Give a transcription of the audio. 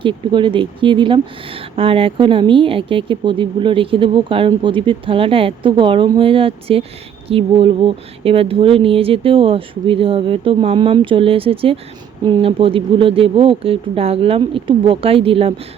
একটু করে দেখিয়ে দিলাম। আর এখন আমি একে একে প্রদীপগুলো রেখে দেবো, কারণ প্রদীপের থালাটা এত গরম হয়ে যাচ্ছে কি বলবো, এবার ধরে নিয়ে যেতেও অসুবিধে হবে। তো মাম্মাম চলে এসেছে, প্রদীপগুলো দেবো, ওকে একটু ডাকলাম, একটু বকাই দিলাম।